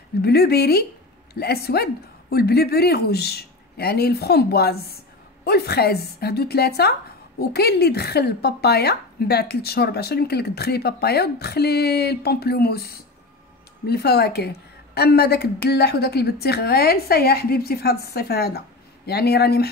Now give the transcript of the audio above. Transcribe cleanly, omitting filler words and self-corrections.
ال blueberry الأسود وال blueberry rouge، يعني ال framboise وال fraise، هادو ثلاثة. وكاين اللي دخل البابايا من بعد 3 شهور 4 شهور، يمكن لك تدخلي بابايا وتدخلي ال pamplemousse من الفواكه. اما داك الدلاح وداك البطيخ غير نسى يا حبيبتي في هذا الصيف هذا، يعني راني.